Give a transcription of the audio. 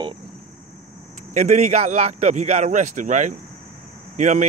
And then he got locked up. He got arrested, right? You know what I mean?